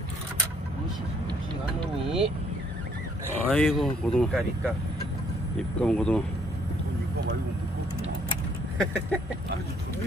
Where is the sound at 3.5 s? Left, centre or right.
Centre.